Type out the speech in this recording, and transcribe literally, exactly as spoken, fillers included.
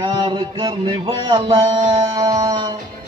प्यार करने वाला।